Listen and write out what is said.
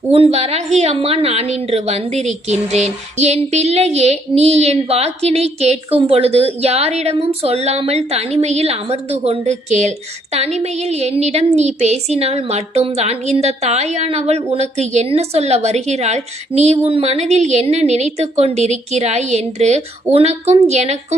உன் வராகி அம்மா நான் இன்று வந்திருக்கின்றேன். என் பிள்ளையே, நீ என் வாக்கினை கேட்கும் பொழுது யாரிடமும் சொல்லாமல் தனிமையில் அமர்ந்து கொண்டு கேள். தனிமையில் என்னிடம் நீ பேசினால் மட்டும்தான் இந்த தாயானவள் உனக்கு என்ன சொல்ல வருகிறாள், நீ உன் மனதில் என்ன நினைத்து கொண்டிருக்கிறாய் என்று உனக்கும் எனக்கும்.